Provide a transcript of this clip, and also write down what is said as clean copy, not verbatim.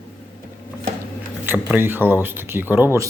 Яка приїхала ось в такій коробочці.